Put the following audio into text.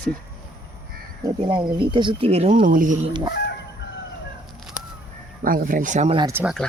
பார்த்தீங்களா, எங்கள் வீட்டை சுற்றி வெறும் மூலிகைகள் தான். வாங்க ஃப்ரெண்ட்ஸ், நம்மளும் அரைச்சி பார்க்கலாம்.